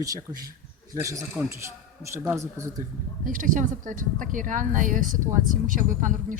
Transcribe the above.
Jakoś źle się zakończyć. Myślę bardzo pozytywnie. A jeszcze chciałam zapytać, czy w takiej realnej sytuacji musiałby Pan również